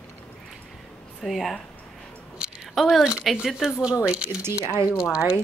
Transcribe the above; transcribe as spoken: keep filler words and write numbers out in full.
So yeah. Oh, I, I did this little like D I Y.